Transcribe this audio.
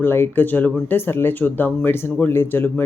లైట్గా జలుబు ఉంటే సర్లే చూద్దాం, మెడిసిన్ కూడా లేదు జలుబు.